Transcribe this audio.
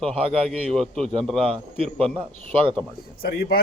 So ಹಾಗಾಗಿ ಇವತ್ತು ಜನರ ತೀರ್ಪನ್ನು ಸ್ವಾಗತ ಮಾಡಿದ್ದೀನಿ. ಸರ್, ಈ ಬಾರಿ.